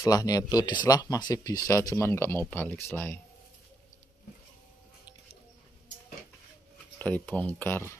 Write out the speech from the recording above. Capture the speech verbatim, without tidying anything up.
Selahnya itu di selah masih bisa, cuman nggak mau balik selah. Dari bongkar.